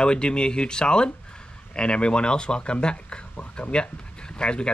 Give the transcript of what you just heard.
That would do me a huge solid. And everyone else, welcome back. Welcome, yeah. Guys, we got